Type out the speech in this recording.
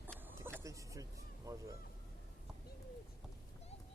Тільки ти чуть-чуть, може.